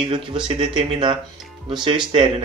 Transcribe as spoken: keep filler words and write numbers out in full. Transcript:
Nível que você determinar no seu estéreo, né?